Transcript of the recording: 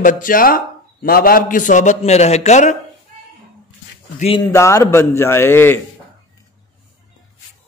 बच्चा माँ बाप की सोहबत में रहकर दीनदार बन जाए।